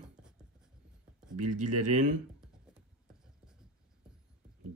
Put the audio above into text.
Bilgilerin.